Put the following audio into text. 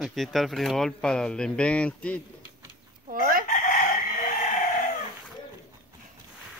Aquí está el frijol para el inventito.